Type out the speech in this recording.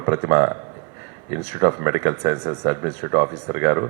Pratima Institute of Medical Sciences administrative officer గారు.